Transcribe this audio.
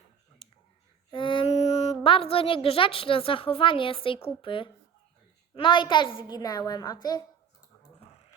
Bardzo niegrzeczne zachowanie z tej kupy. No i też zginęłem, a ty?